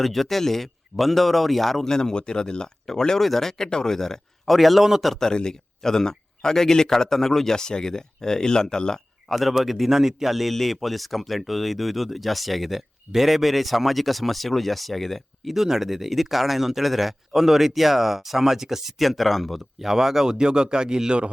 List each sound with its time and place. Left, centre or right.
0.0 s speech: centre
4.8 s speech: centre
5.0 s speech: centre
5.3 s speech: centre
9.3 s speech: centre
15.5 s speech: centre
19.9 s speech: centre